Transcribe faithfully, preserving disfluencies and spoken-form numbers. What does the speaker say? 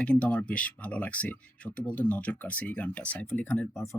কিন্তু আমার বেশ ভালো লাগছে, সত্যি বলতে নজর কাড়ছে এই গানটা। সাইফ আলী খানের পারফরমেন্স।